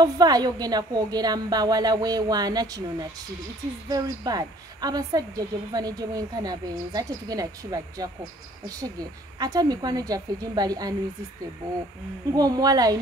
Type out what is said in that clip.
Ovaayo ogenda kwogera mbawala weewaana kino nakiri. It is very bad. Abasajja gye buva ne gye bwenkana benza, ate tugenda kibajjako, okitegeera? Ate mikwano gyaffe egimu bali unresistible, ng'omuwala alina.